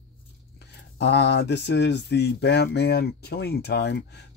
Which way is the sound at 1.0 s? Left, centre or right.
Left.